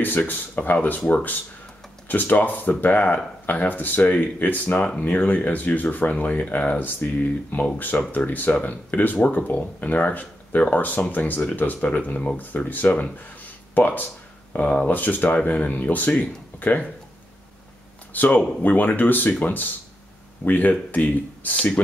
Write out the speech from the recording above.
Basics of how this works. Just off the bat, I have to say it's not nearly as user-friendly as the Moog Sub 37. It is workable, and there are some things that it does better than the Moog 37, but let's just dive in and you'll see, okay? So we want to do a sequence. We hit the sequence.